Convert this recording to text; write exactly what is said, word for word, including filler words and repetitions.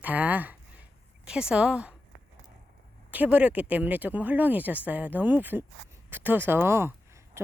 다 캐서 캐버렸기 때문에 조금 헐렁해졌어요. 너무 부, 붙어서.